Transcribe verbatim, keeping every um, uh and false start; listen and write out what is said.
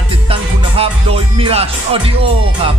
ติดตั้งคุณภาพโดย Mirage Audio ครับ